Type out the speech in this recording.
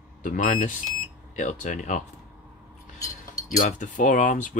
The minus, it'll turn it off. You have the four arms.